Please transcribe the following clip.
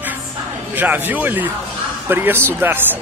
Já viu ali preço das